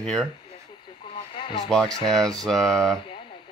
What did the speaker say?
Here. This box has